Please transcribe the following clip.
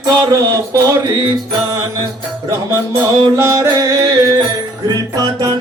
কর পরিত্রাণ রহমান মৌলা রে। কৃপাদান।